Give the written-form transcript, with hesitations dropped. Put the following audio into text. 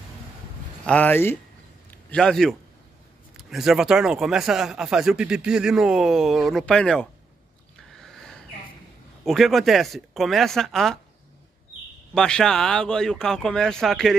Aí, já viu. Reservatório não, começa a fazer o pipipi ali no painel. O que acontece? Começa a baixar a água e o carro começa a querer.